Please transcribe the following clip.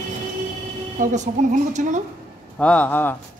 কালকে স্বপন ফোন করছিল না? হ্যাঁ হ্যাঁ।